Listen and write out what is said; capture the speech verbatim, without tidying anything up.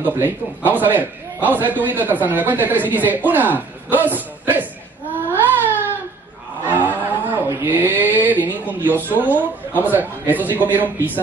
Pleito. Vamos a ver, vamos a ver tu grito de Tarzán. A la cuenta de tres y dice, una, dos, tres. Ah, oye, bien injundioso. Vamos a ver, estos sí comieron pizza.